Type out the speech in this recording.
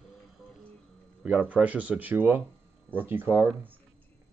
We got a Precious Achiuwa rookie card.